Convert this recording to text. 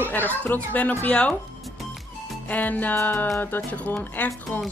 Erg trots ben op jou. En dat je gewoon echt gewoon.